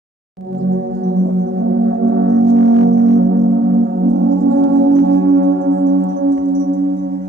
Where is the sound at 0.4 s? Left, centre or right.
Centre.